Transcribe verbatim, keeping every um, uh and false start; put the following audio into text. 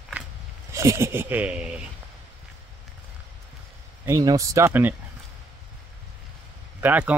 Ain't no stopping it. Back on.